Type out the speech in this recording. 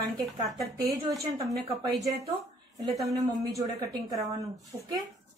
કારણ કે કાતર તેજ હોય છે ને તમને કપાઈ જાય તો, એટલે તમને મમ્મી જોડે કટિંગ કરાવવાનું. ઓકે.